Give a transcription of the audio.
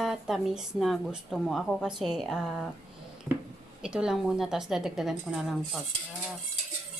Tamis na gusto mo. Ako kasi, ito lang muna, tapos dadagdagan ko na lang pagka.